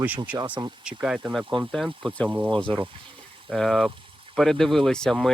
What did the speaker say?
Ближчим часом чекайте на контент по цьому озеру. Передивилися ми.